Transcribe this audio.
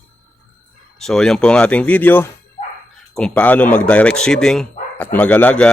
So, yan po ang ating video kung paano mag-direct seeding at mag-alaga.